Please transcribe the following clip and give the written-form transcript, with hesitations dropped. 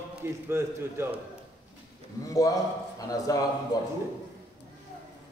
Gives birth to a dog. Mbwa anazaa mbwa tu.